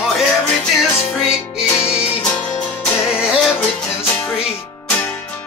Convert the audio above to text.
Everything's free. Everything's free.